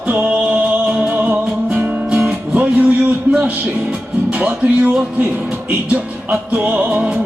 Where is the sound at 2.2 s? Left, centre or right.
Right.